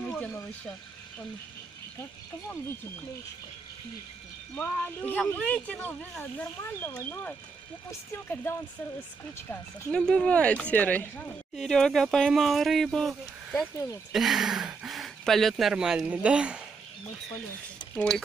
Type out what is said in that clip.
Вытянул еще. Он... Кого он вытянул? Я вытянул нормального, но упустил, когда он с крючка сошел. Ну, бывает, Серый. Серега поймал рыбу. 5 минут. Полет нормальный, да? Мы в полете. Ой.